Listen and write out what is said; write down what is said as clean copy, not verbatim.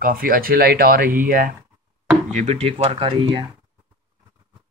काफ़ी अच्छी लाइट आ रही है, ये भी ठीक वर्क कर रही है।